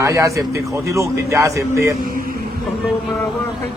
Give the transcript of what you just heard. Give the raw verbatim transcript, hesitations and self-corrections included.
ายาเสพติดของที่ลูกติดยาเสพติด เขาโทรมาว่าให้